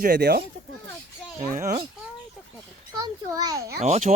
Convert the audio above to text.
해줘야 돼요. 예, 어? 껌 좋아해요? 어, 좋아.